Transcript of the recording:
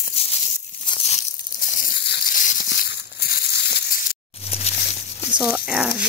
It's all ash.